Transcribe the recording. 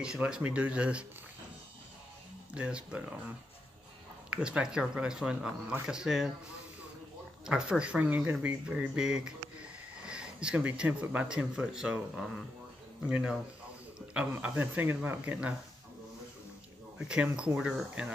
She lets me do this, but this backyard wrestling, like I said, our first ring ain't gonna be very big. It's gonna be 10 foot by 10 foot, so you know, I've been thinking about getting a camcorder and